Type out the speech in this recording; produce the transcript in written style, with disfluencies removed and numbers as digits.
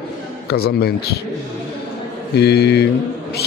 Casamentos. E